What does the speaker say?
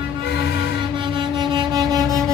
(no speech)